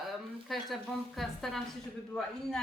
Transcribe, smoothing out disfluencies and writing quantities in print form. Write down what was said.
Każda bombka staram się, żeby była inna.